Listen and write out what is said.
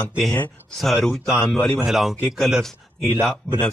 जानते हैं सहरूज तान वाली महिलाओं के कलर्स। नीला,